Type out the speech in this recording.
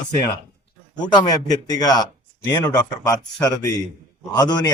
జనసేన కూటమి అభ్యర్థిగా నేను డాక్టర్ పార్థసారథి ఆదోని.